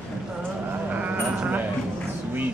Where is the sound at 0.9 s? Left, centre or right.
Right.